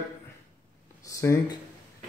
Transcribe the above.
Sink.